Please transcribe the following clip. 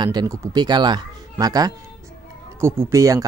Dan kubu B kalah. Maka kubu B yang